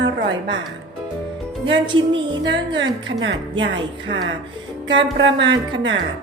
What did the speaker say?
500 บาท งานชิ้นนี้หน้างานขนาดใหญ่ค่ะ การประมาณขนาด